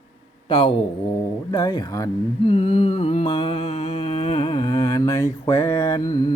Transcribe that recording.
เต้าได้หันมาในแคว้น